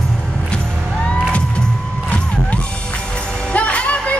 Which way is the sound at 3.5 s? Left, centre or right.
Left.